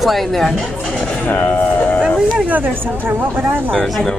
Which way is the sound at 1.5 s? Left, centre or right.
Left.